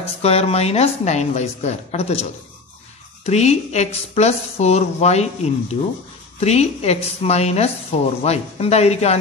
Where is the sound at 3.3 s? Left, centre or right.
Left.